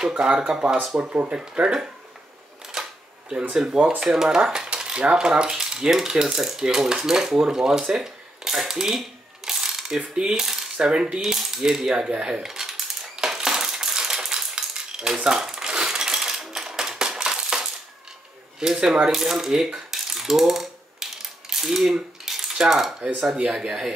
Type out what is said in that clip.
तो कार का passport protected pencil box है हमारा। यहाँ पर आप गेम खेल सकते हो। इसमें 4 बॉल्स है, 30, 50, 70 ये दिया गया है ऐसा। फिर से मारेंगे हम 1 2 3 4 ऐसा दिया गया है।